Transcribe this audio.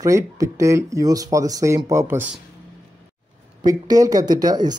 Straight pigtail used for the same purpose. Pigtail catheter is